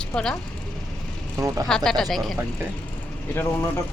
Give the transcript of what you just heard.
করা। হাতাটা দেখেন। থাকবে। এটার ওড়নাটা।